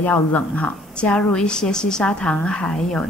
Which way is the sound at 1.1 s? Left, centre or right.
Centre.